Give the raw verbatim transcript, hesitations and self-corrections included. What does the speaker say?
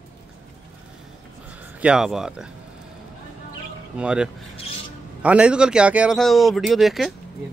क्या बात है हमारे। हाँ नहीं तो कल क्या कह रहा था वो वीडियो देख के?